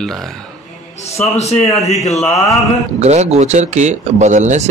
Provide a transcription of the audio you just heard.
रहा है। सबसे अधिक लाभ। ग्रह गोचर के बदलने से।